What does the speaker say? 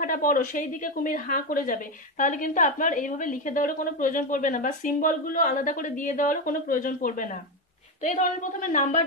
বড় সেই দিকে কুমির হাঁ করে যাবে, তাহলে কিন্তু আপনার এইভাবে লিখে দেওয়ারও কোনো প্রয়োজন পড়বে না, বা সিম্বলগুলো আলাদা করে দিয়ে দেওয়ারও কোনো প্রয়োজন পড়বে না। তো এই ধরনের প্রথমে নাম্বার।